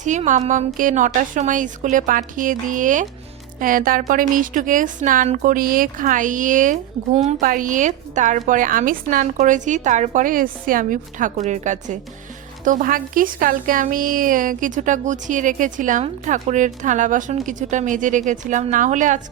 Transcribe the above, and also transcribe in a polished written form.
মাম্মামকে 9টার সময় স্কুলে পাঠিয়ে দিয়ে তারপরে মিষ্টুকে স্নান করিয়ে খাইয়ে ঘুম পাড়িয়ে তারপরে আমি স্নান করেছি, তারপরে এসছি আমি ঠাকুরের কাছে। তো ভাগ্যিস কালকে আমি কিছুটা গুছিয়ে রেখেছিলাম, ঠাকুরের থালা বাসন কিছুটা মেজে রেখেছিলাম, না হলে আজকে।